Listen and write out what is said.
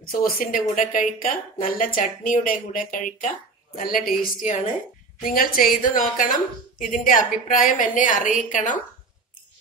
സോസിന്റെ കൂടെ കഴിക്കാം, നല്ല ചട്നിയുടെ കൂടെ കഴിക്കാം. നല്ല ടേസ്റ്റിയാണ്. നിങ്ങൾ ചെയ്ത് നോക്കണം. ഇതിന്റെ അഭിപ്രായം എന്നെ അറിയിക്കണം.